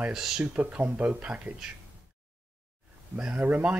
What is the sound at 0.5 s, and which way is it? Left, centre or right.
Speech, right.